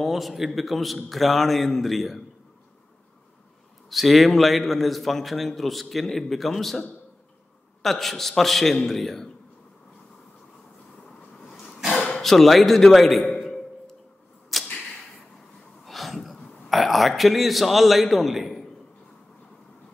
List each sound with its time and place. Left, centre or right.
0.0 s a man's voice: centre
3.9 s a man's voice: centre
7.8 s a man's voice: centre
12.0 s a sound: centre
14.5 s arrow: centre
15.8 s a sound: centre
16.6 s a man's voice: centre